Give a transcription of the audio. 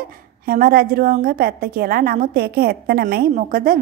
හැම රජුරුවන්ගේ පැත්ත කියලා. නමුත් ඒක ඇත්ත නෙමෙයි. මොකද.